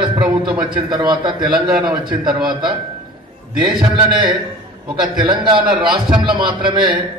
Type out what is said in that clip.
ప్రభుత్వం వచ్చిన తర్వాత, తెలంగాణ వచ్చిన తర్వాత దేశంలోనే ఒక తెలంగాణ రాష్ట్రంలో మాత్రమే.